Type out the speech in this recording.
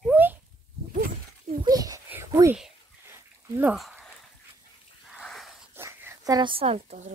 Ui, ui, ui. No. Teraz salto zrobię.